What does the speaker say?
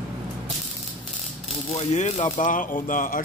Vous voyez, là-bas, on a